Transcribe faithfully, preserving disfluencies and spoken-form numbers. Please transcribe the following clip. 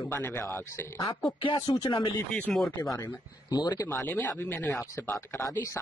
One विभाग से। आपको क्या सूचना मिली थी इस मोर के बारे में? मोर के मामले में अभी मैंने आपसे बात करा दी।